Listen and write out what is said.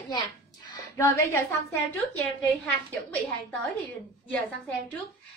Nhà. Rồi bây giờ săn sale trước cho em đi ha, chuẩn bị hàng tới thì giờ săn sale trước.